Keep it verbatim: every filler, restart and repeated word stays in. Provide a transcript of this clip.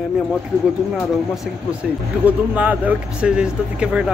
A minha moto ligou do nada, vou mostrar aqui pra vocês. Ligou do nada, olha aqui pra vocês verem, tanto que é verdade.